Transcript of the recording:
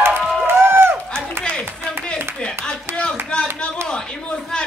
А теперь все вместе от 3 до 1, и мы узнаем.